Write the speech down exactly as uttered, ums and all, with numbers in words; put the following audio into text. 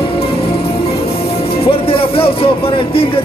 Fuerte el aplauso para el team de